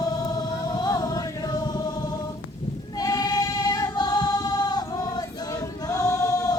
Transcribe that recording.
Милого зо мною.